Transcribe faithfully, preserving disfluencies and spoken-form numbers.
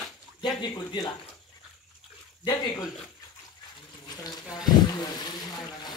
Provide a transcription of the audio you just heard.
द्या फेकून तिला, द्या फेकून.